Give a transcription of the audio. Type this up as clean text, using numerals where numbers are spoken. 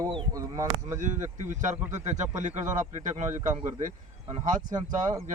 माणूस म्हणजे व्यक्ती विचार करतो त्याच्या पलीकडे जाऊन आपली टेक्नॉलॉजी काम करते आणि हाच ह्यांचा.